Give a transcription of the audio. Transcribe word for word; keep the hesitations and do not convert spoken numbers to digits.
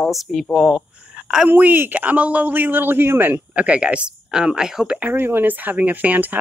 People. I'm weak. I'm a lowly little human. Okay, guys. Um, I hope everyone is having a fantastic